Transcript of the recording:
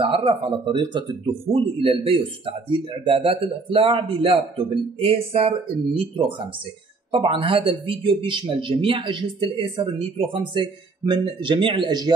تعرف على طريقة الدخول إلى ال BIOS وتعديل إعدادات الإقلاع بلابتوب الأيسر النيترو 5. طبعا هذا الفيديو بيشمل جميع أجهزة الأيسر النيترو 5 من جميع الأجيال.